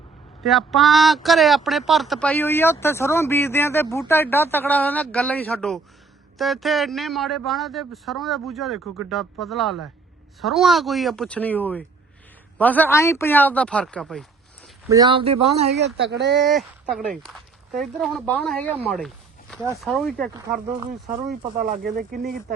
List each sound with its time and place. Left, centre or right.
0.4 s a man's voice: centre
14.8 s speech: centre
15.8 s speech: right
16.5 s a man's voice: centre
21.6 s speech: right